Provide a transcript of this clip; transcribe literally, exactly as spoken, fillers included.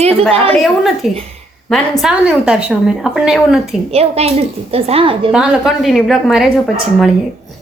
આપણે એવું નથી, માને સાવ નહીં ઉતારશું અમે, આપણને એવું નથી. એવું કઈ નથી તો સાવ. તો હાલો, કન્ટિન્યુ બ્લોગમાં રહેજો, પછી મળીએ.